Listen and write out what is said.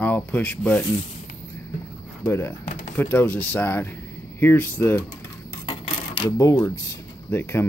All push button. But put those aside. Here's the boards that come.